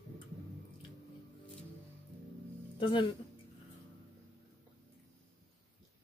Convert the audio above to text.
Doesn't.